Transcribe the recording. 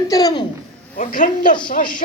నిరంతరము అఖండ.